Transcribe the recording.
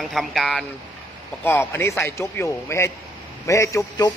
ทำการประกอบอันนี้ใส่จุ๊บอยู่ไม่ให้จุ๊บจุ๊บ